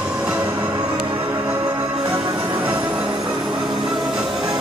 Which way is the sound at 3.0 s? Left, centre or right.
Right.